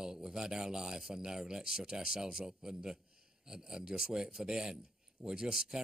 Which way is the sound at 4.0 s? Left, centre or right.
Right.